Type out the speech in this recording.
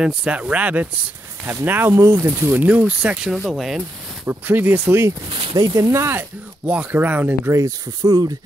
That rabbits have now moved into a new section of the land where previously they did not walk around and graze for food.